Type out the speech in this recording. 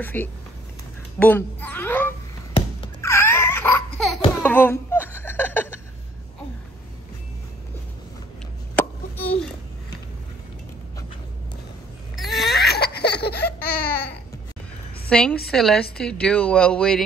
Feet. Boom. Boom. Things Celeste do while waiting.